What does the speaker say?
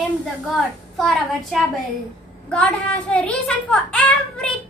The God for our trouble. God has a reason for everything.